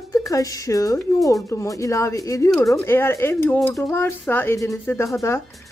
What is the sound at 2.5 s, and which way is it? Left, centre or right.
Speech, centre.